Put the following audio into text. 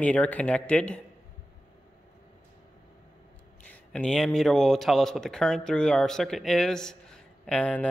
Ammeter connected. And the ammeter will tell us what the current through our circuit is. And